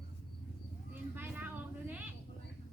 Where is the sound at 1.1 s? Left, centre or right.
Centre.